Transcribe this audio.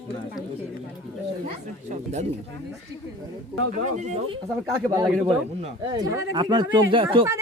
দাদু, আচ্ছা, আমার কাকে ভালো লাগে বলেন? আপনার চোখ।